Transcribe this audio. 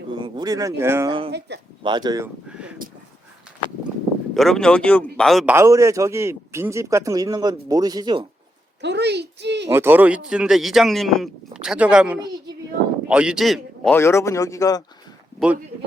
우리는 했어. 맞아요. 여러분 여기 마을에 저기 빈집 같은 거 있는 건 모르시죠? 도로 있지. 더러 있는데 이장님 찾아가면 이 집이요. 이 집. 여러분 여기가 뭐.